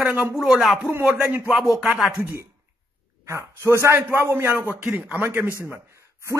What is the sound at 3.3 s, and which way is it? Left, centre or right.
A man's voice, right.